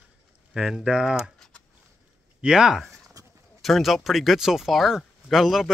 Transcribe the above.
And yeah, turns out pretty good so far. Got a little bit